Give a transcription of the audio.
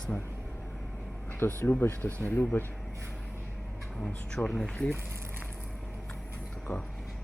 Хтось любить, хтось не любить. Ось чорний хліб. Така.